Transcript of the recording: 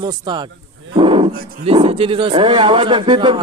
মোস্তাক, নিচে যিনি রয়েছেন। এই আমাদের।